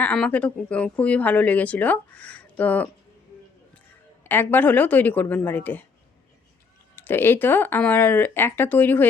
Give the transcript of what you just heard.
আমাকে তো খুবই ভালো লেগেছিলো। তো একবার হলেও তৈরি করবেন বাড়িতে। তো এই তো আমার একটা তৈরি হয়ে।